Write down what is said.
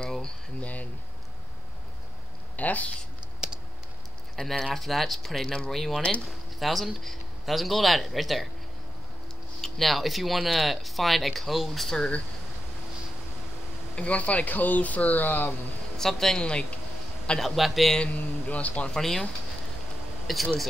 And then F, and then after that, just put a number you want in, 1,000, 1,000 gold added right there. Now, if you want to find a code for, something like a weapon you want to spawn in front of you, it's really simple.